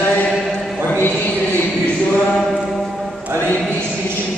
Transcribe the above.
Победителей призера, олимпийский чемпион.